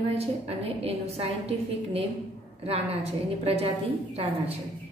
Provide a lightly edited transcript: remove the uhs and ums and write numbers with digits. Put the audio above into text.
છે અને એનું સાયન્ટિફિક નેમ રાના છે, એની પ્રજાતિ રાના છે.